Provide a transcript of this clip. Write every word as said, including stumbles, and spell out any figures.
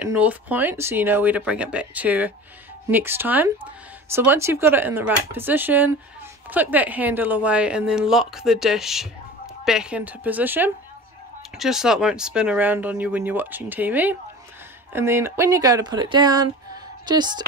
North point, so you know where to bring it back to next time. So once you've got it in the right position, click that handle away and then lock the dish back into position, just so it won't spin around on you when you're watching T V. And then when you go to put it down, just